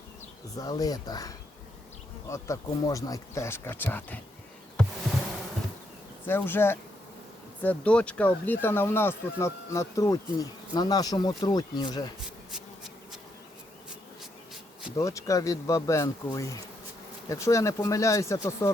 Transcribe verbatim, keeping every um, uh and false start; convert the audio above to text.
Залита. От таку можна теж качати. Це вже це дочка облітана в нас тут на, на трутні, на нашому трутні вже. Дочка від Бабенкової. Якщо я не помиляюся, то сорок.